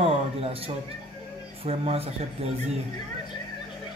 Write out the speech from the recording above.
De la sorte. Vraiment, ça fait plaisir.